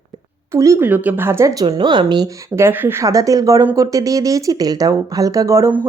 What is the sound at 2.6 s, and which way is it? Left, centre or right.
Speech, right.